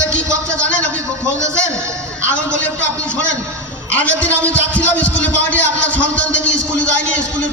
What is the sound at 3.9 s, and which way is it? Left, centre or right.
A man's voice, left.